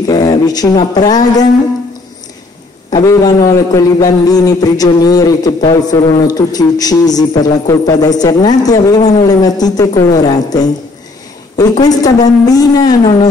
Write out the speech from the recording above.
Che è vicino a Praga, avevano quelli bambini prigionieri che poi furono tutti uccisi per la colpa dai sterminati, avevano le matite colorate. E questa bambina,